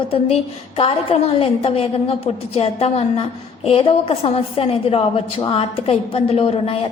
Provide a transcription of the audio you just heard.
అవుతుంది. కార్యక్రమాలను ఎంత వేగంగా పూర్తి చేద్దామన్నా ఏదో ఒక సమస్య అనేది రావచ్చు. ఆర్థిక ఇబ్బందులు, రుణ